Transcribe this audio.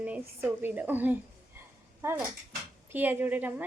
સોંપી દઉં. હા ને, ફિયા જોડે રમવા.